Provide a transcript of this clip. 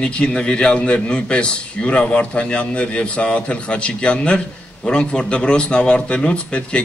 Նիկի նվիրյալներ, նույնպես Յուրա Վարդանյաններ եւ Սաղաթել Խաչիկյաններ, որոնք որ դպրոցն ավարտելուց պետք է